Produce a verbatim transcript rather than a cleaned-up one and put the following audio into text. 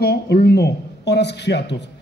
Lnu oraz kwiatów.